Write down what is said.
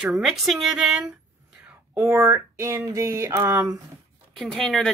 You're mixing it in, or in the container that